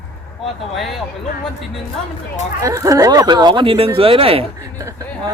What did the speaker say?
พอสวัยออกไปลงวันที่1เนาะมันจะออก โอ้ไปออกวันที่1เสยเลย ที่1เลย